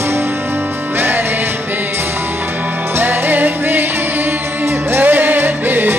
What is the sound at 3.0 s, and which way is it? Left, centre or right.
Music, right.